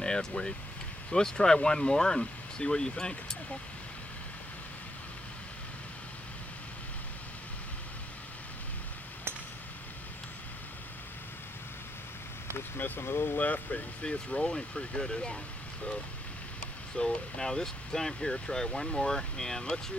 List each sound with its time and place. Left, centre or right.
0.0 s speech: centre
12.7 s speech: left
13.4 s speech: left
14.0 s speech: left
16.9 s speech: left